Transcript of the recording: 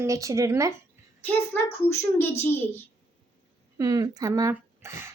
Geçirir mi? Tesla kurşun geçirir. Tamam.